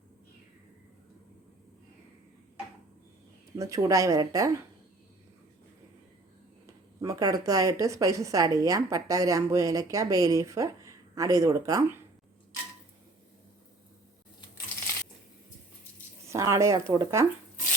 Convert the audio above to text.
ഒന്ന് ചൂടായി വരട്ടെ. നമുക്ക് അടുത്തതായിട്ട് സ്പൈസസ് ആഡ് ചെയ്യാം. പട്ട, ഗ്രാമ്പു, ഏലക്ക, bay leaf add ചെയ്ത് കൊടുക്കാം. സവാള ചേർത്ത് കൊടുക്കാം.